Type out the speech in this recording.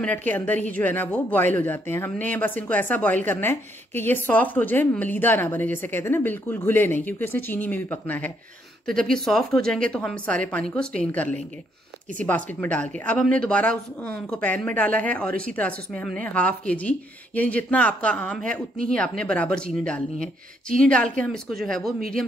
Minute के अंदर ही जो है ना वो बॉयल हो जाते हैं। हमने बस इनको ऐसा बॉयल करना है कि ये सॉफ्ट हो जाए, मलीदा ना बने, जैसे कहते हैं ना, बिल्कुल घुले नहीं, क्योंकि इसमें चीनी में भी पकना है। तो जब ये सॉफ्ट हो जाएंगे तो हम सारे पानी को स्टेन कर लेंगे किसी बास्केट में डाल के। अब हमने दोबारा उनको पैन में डाला है और इसी तरह से उसमें हमने हाफ kg, यानी जितना आपका आम है उतनी ही आपने बराबर चीनी डालनी है। चीनी डाल के हम इसको जो है वो मीडियम।